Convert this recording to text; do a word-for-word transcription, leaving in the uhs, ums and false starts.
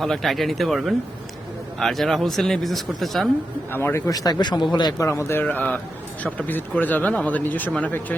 ভালো একটা আইডিয়া নিতে পারবেন। আর যারা হোলসেল নিয়ে বিজনেস করতে চান, আমার রিকোয়েস্ট থাকবে, সম্ভব হলে একবার আমাদের শপটা ভিজিট করে যাবেন। আমাদের নিজস্ব ম্যানুফ্যাকচারিং।